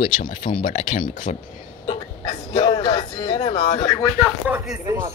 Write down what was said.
Twitch on my phone, but I can't record. Yo, guys, Get him out. What the fuck is this?